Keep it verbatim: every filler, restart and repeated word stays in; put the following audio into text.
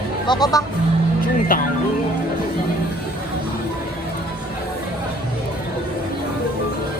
먹어봐. 뚱땅.